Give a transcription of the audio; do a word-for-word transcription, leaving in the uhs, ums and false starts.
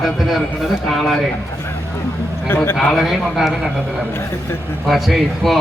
കണ്ടത്തിലിറങ്ങുന്നത് കാളാരെയാണ്. ഞങ്ങൾ കാളനെയും കൊണ്ടാണ് കണ്ടത്തിലിറങ്ങുന്നത്. പക്ഷേ ഇപ്പോ.